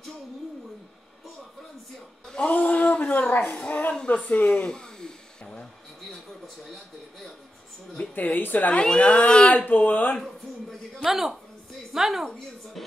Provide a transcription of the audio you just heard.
¡Oh, pero rajándose! Viste, hizo la diagonal, po, weón. Mano, mano.